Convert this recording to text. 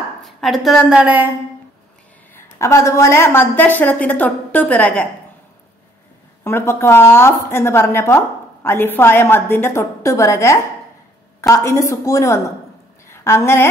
അടുത്തത് എന്താണ്? അപ്പൊ അതുപോലെ മദ്ദക്ഷരത്തിന്റെ തൊട്ടു പിറകെ നമ്മളിപ്പോ കാഫ് എന്ന് പറഞ്ഞപ്പോ അലിഫായ മദ്ദിന്റെ തൊട്ടു പിറകെ കാഇന് സുക്കൂന് വന്നു. അങ്ങനെ.